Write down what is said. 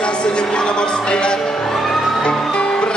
Senyumnya nomor 9.